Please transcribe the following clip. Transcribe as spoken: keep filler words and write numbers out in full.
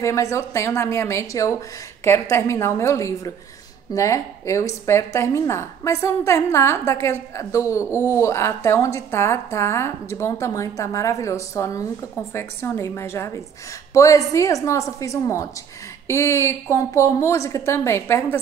Mas eu tenho na minha mente, eu quero terminar o meu livro, né? Eu espero terminar. Mas se eu não terminar, daquele, do, o, até onde tá, tá de bom tamanho, tá maravilhoso. Só nunca confeccionei, mas já fiz. Poesias, nossa, fiz um monte. E compor música também. Pergunta.